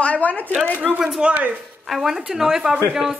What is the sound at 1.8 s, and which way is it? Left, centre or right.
Speech, centre.